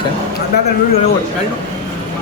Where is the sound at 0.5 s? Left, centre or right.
Left.